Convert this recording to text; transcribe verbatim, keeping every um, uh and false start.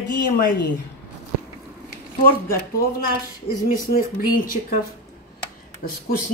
Дорогие мои, торт готов наш из мясных блинчиков. С вкуснейшим.